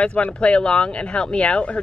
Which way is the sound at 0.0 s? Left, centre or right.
Left.